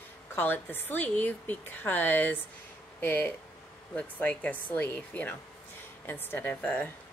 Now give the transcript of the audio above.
Call it the sleeve because it looks like a sleeve, you know, instead of a